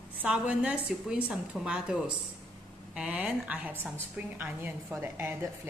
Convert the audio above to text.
Sourness, you put in some tomatoes. And I have some spring onion for the added flavor.